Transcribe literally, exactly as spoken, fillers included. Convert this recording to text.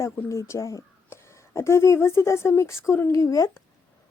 टाकून घ्यायची आहे. आता हे व्यवस्थित असं मिक्स करून घेऊयात.